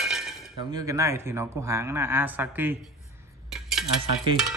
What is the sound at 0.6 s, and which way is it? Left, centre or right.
Speech, centre.